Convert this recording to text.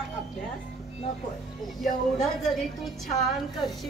अभ्यास नकोय. एवढं जरी तू छान करशील.